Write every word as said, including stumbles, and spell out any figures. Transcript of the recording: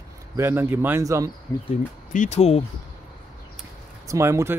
Werden dann gemeinsam mit dem Vito zu meiner Mutter.